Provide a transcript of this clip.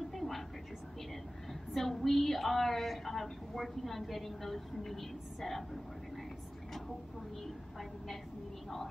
They want to participate in. So we are working on getting those meetings set up and organized, and hopefully by the next meeting I'll